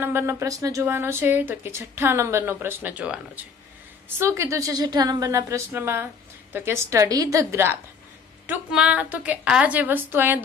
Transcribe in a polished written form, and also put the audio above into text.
નંબરનો પ્રશ્ન જોવાનો છે? તો કે છઠ્ઠા નંબરનો પ્રશ્ન જોવાનો છે. શું કીધું છે છઠ્ઠા નંબરના પ્રશ્નમાં? તો કે study the graph. ટૂંકમાં તો કે આ જે વસ્તુ અહીંયા.